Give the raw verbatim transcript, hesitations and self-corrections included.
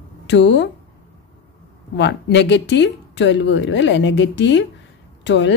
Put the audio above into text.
Two one negative twelve വരും അല്ലേ? Negative twelve.